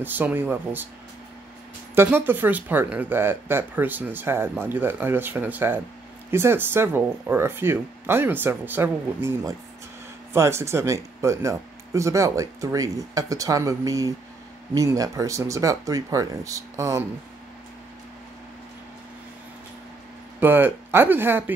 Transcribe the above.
So many levels. That's not the first partner that that person has had, mind you, that my best friend has had. He's had several, or a few. Not even several. Several would mean like 5, 6, 7, 8. But no. It was about like 3 at the time of me meeting that person. It was about 3 partners. But I've been happy.